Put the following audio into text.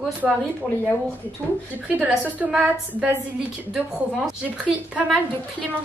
Soierie pour les yaourts et tout. J'ai pris de la sauce tomate basilic de Provence. J'ai pris pas mal de clémentine.